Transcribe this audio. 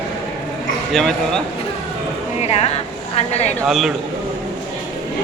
ఏమవుతుందా? అల్లుడు. అల్లుడు.